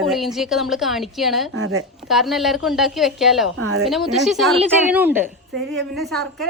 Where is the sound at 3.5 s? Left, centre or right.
Right.